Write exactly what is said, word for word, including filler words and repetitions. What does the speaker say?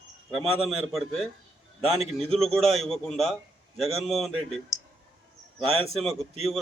ప్రమాదం ఏర్పడితే దానికి నిధులు కూడా ఇవ్వకుండా జగన్మోహన్ రెడ్డి రాయలసీమకు తీవ్ర.